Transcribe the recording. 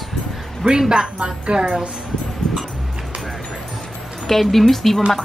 Bring back my girls. Candy Miss, di pa.